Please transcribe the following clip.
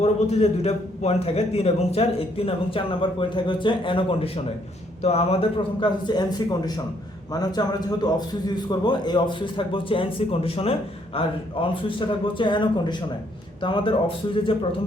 পরবর্তী যে দুইটা পয়েন্ট থাকে 3 এবং 4, এই 3 এবং 4 নাম্বার পয়েন্ট থাকে হচ্ছে এনও কন্ডিশনে। তো আমাদের প্রথম কাজ হচ্ছে এনসি কন্ডিশন, মানে হচ্ছে আমরা যেহেতু off switch use করবো, এই অফ সুইচ থাকবে হচ্ছে এনসি কন্ডিশনে আর অন সুইচটা থাকবে হচ্ছে এনও কন্ডিশনে। তো আমাদের অফ সুইচের যে প্রথম